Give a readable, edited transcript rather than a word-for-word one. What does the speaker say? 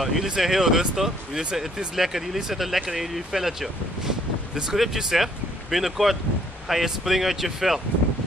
Jullie zijn heel rustig. Het is lekker. Jullie zitten lekker in jullie velletje. De scripture zegt, binnenkort ga je springen uit je vel.